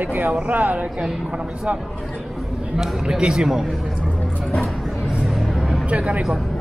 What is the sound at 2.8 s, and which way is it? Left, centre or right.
Speech, centre.